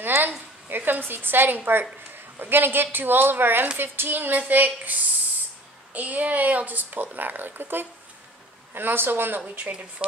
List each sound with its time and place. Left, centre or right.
0.0 s a woman's voice: right
5.9 s a woman's voice: right
9.6 s speech: right